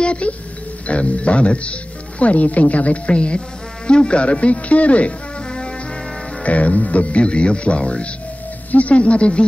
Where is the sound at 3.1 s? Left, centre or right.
Left.